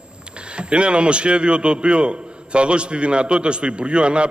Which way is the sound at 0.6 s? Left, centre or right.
Right.